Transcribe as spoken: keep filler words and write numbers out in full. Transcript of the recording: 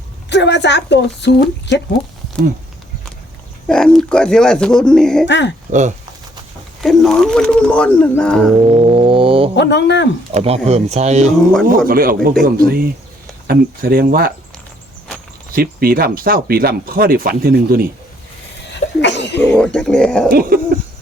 เสือว่าสามตัวศูนย์เจ็ดหก อันก็สิว่าศูนย์นี่ อ่ะ เออ เห็นน้องมันมันมนน่ะนะ โอ้ โอ้น้องน้ เอามาเพิ่มใส่ น้องมันมน ก็เลยเอามาเพิ่มใส่อันแสดงว่าสิบปีล่ำเศร้าปีล่ำพ่อได้ฝันทีหนึ่งตัวนี้ โอ้จักแล้ว